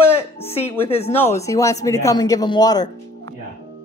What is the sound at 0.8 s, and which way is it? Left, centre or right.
Speech, left.